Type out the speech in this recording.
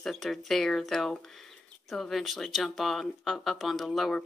That they're there, they'll eventually jump on up on the lower.